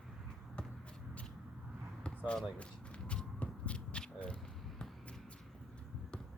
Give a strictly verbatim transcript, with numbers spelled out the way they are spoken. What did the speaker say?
Sağına geç. Evet.